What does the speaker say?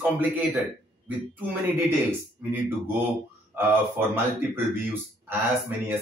Complicated with too many details. We need to go for multiple views, as many as